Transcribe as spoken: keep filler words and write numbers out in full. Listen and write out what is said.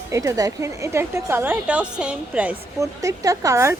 এটা দেখেন, এটা একটা কালার, এটাও সেম প্রাইস। প্রত্যেকটা কালার।